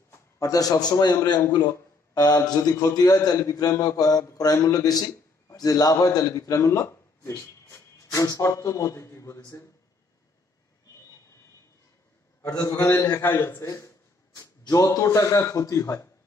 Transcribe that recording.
অর্থাৎ সবসময় আমরা এই অঙ্কগুলো যদি ক্ষতি হয় তাহলে বিক্রয় ক্রয় মূল্য বেশি, আর যদি লাভ হয় তাহলে বিক্রয় মূল্য বেশি। এখন শর্ত মতে কি বলেছে, অর্থাৎ ওখানে লেখাই আছে যত টাকা ক্ষতি হয়।